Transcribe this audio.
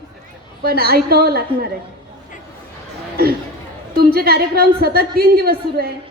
पण ऐकावं लागणार आहे. तुमचे कार्यक्रम सतत 3 दिवस सुरू आहे.